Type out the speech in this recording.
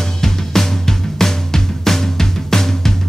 (no speech)